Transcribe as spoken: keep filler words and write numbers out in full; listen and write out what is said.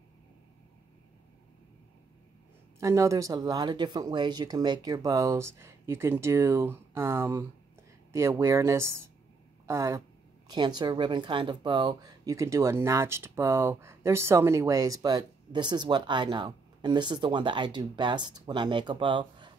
I know there's a lot of different ways you can make your bows. You can do um, the awareness uh, cancer ribbon kind of bow. You can do a notched bow. There's so many ways, but this is what I know. And this is the one that I do best when I make a bow.